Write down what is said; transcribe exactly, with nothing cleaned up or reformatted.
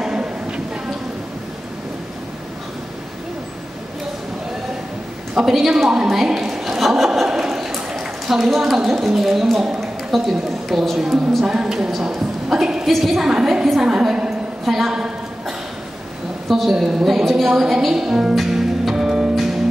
我俾啲音樂係咪？好。係啦，係一定要有音樂不斷播住。唔想啊，唔想。OK，企企曬埋去，企晒埋去，係啦。多謝每一位。係，仲有 Amy。